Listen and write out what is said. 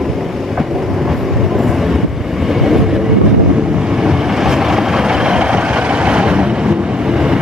(no speech)